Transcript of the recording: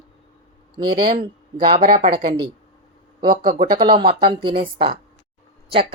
మీరేం గాబరా పడకండి, ఒక్క గుటకలో మొత్తం తినేస్తా. చెక్క.